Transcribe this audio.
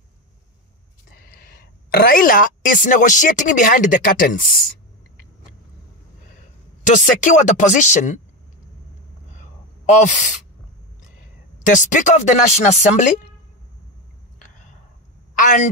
Raila is negotiating behind the curtains to secure the position of the Speaker of the National Assembly and